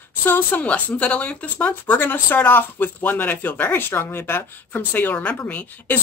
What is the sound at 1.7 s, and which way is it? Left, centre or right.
Speech, left.